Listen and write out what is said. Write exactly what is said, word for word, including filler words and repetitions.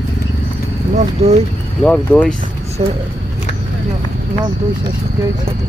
nove dois. nove dois. Não, nove dois sessenta e oito sete.